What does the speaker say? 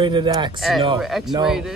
Rated X. No, X-rated.